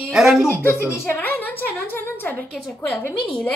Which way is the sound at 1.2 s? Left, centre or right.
Left.